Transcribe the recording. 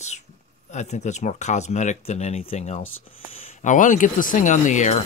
I think that's more cosmetic than anything else. I want to get this thing on the air.